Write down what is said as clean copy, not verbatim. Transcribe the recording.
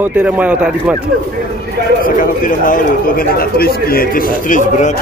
Carroteira maior tá de quanto? Essa carroteira maior eu tô vendendo a 3.500, esses três brancos.